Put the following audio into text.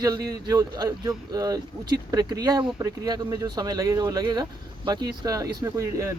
जल्दी जो उचित प्रक्रिया है वो प्रक्रिया में जो समय लगेगा वो लगेगा। बाकी इसमें कोई।